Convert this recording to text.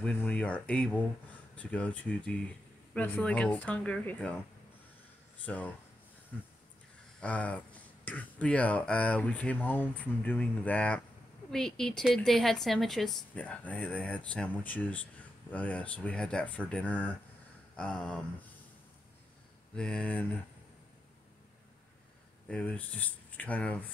When we are able to go to the Wrestle Against Hunger. Yeah. So, but yeah, we came home from doing that. We eated. They had sandwiches. Yeah, they had sandwiches. Yeah, so we had that for dinner. Then it was just kind of